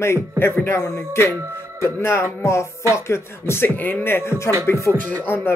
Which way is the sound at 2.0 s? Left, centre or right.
Left.